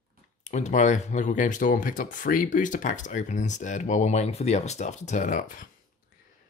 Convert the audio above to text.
Went to my local game store and picked up 3 booster packs to open instead while I'm waiting for the other stuff to turn up.